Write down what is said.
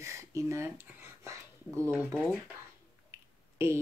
In a global.